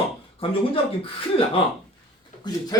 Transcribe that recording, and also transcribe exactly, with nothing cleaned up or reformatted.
감정 혼자 맡기면 큰일 나. 어. 그지? 잘.